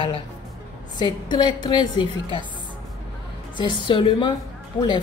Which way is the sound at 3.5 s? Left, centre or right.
Centre.